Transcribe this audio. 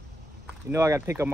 You know I got to pick up